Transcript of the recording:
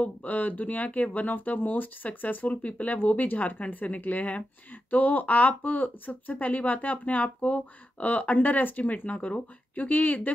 दुनिया के one of the most successful people है वो भी झारखंड से निकले हैं। तो आप सबसे पहली बात है अपने आप को अंडर एस्टिमेट ना करो, क्योंकि।